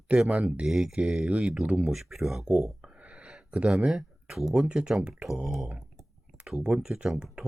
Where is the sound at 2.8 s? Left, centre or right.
Centre.